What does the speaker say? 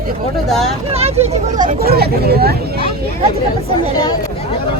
ಕೊಡುದಾ?